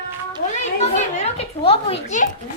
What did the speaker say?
원래 이 떡이 왜 이렇게 좋아 보이지?